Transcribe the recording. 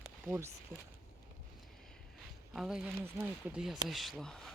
Польських. Але я не знаю, куди я зайшла.